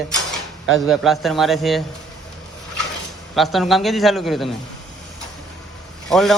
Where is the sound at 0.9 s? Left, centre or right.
Centre.